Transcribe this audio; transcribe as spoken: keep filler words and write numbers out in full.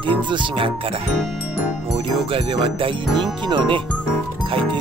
転寿司があっから、もう両側では大人気のね、回転。